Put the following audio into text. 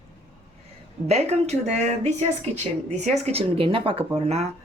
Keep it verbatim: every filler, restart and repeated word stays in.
Welcome to the Disha's Kitchen. Disha's கிச்சனுக்கு என்ன பார்க்க போகிறோன்னா,